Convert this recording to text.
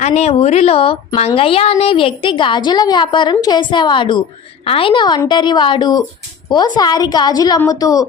అనే ఊరిలో మంగయ్య అనే వ్యక్తి గాజుల వ్యాపారం చేసేవాడు. ఆయన ఒంటరివాడు. ఓసారి గాజులు అమ్ముతూ.